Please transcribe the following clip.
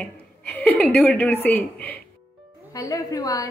दूर दूर से ही। Hello everyone.